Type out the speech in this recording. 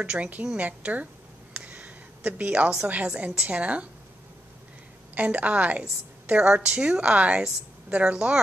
Drinking nectar. The bee also has antennae and eyes. There are two eyes that are large.